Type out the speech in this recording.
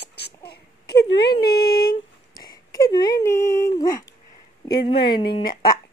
Good morning. Good morning. Wah. Good morning na. Ah.